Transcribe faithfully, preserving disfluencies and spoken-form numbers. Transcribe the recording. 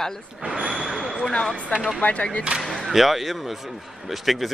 Alles mit Corona, ob es dann noch weitergeht. Ja, eben. Ich denke, wir sind